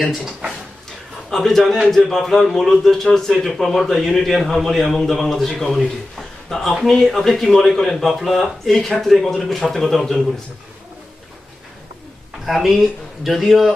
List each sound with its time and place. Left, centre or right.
0.0 s a man's voice: centre
0.8 s a man's voice: centre
6.1 s a sound: centre
6.7 s a man's voice: centre
12.4 s a man's voice: centre